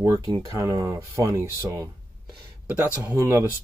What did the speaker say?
Working kind of funny. So, but that's a whole nother.